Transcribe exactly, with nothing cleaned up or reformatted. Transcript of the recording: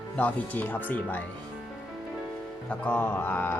ดอ พี จี ครับสี่ใบ แล้วก็อ่า